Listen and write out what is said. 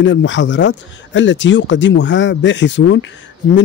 المحاضرات التي يقدمها باحثون من.